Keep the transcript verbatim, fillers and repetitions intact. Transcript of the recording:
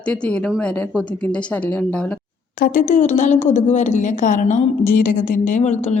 കത്തി തീരും വരെ കൊതുകിന്റെ ശല്യം ഉണ്ടാവില്ല. കത്തി തീർന്നാലും കൊതുക് വരില്ല. കാരണം ജീരകത്തിന്റെയും വെളുത്തുള്ളി.